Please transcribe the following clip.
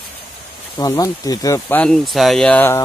Teman-teman, di depan saya